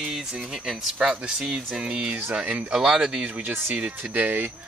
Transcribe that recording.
And sprout the seeds in these, and a lot of these we just seeded today.